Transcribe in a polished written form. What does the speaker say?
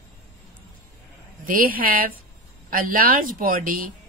They have a large body.